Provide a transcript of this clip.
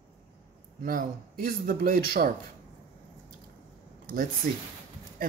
Now, is the blade sharp? Let's see.